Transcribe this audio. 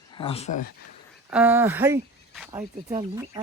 असं आहे. हाय आई तर चाललो.